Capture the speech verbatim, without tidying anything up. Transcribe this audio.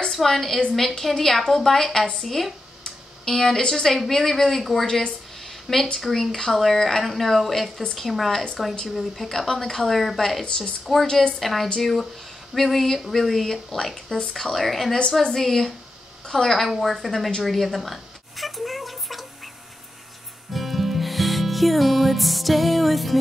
First one is Mint Candy Apple by Essie, and it's just a really, really gorgeous mint green color. I don't know if this camera is going to really pick up on the color, but it's just gorgeous, and I do really, really like this color. And this was the color I wore for the majority of the month. You would stay with me.